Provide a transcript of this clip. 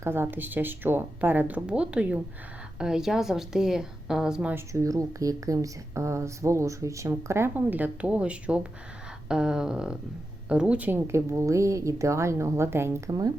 Сказати ще, що перед роботою я завжди змащую руки якимсь зволожуючим кремом для того, щоб рученьки були ідеально гладенькими.